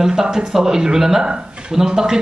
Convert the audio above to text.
نلتقط فوائد العلماء ونلتقط.